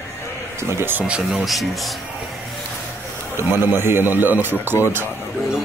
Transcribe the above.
Gonna get some Chanel shoes. The man them are here not letting us record.